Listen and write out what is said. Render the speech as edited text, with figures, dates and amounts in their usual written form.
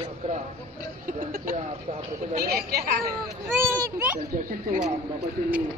11 यांच्या आजचा हा प्रसाद आहे. त्यांची अशीच सेवा बाबाची.